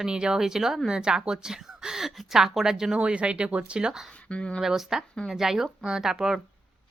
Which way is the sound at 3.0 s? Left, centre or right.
Right.